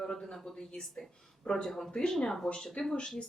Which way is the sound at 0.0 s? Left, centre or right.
Centre.